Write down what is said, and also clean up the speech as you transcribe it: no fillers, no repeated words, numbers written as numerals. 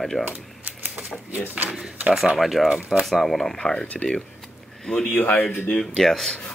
My job. Yes, it is. That's not my job. That's not what I'm hired to do. What are you hired to do? Yes.